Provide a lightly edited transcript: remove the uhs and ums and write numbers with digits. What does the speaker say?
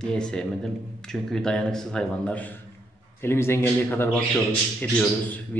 Niye sevmedim? Çünkü dayanıksız hayvanlar. Elimizden geldiği kadar bakıyoruz, ediyoruz.